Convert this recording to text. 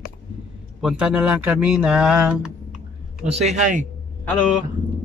Punta na lang kami ng... Oh, say hi. Hello.